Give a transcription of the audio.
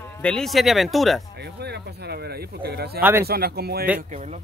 Delicias de Aventuras. Ellos podrían pasar a ver ahí, porque gracias a personas como ellos que ven los